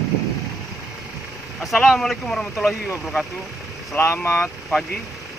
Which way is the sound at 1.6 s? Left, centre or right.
Centre.